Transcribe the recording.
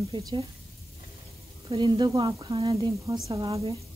Temperature. परिंदों को आप खाना दें, बहुत सवाब है।